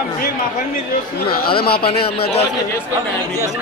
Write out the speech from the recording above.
అదే మా పని.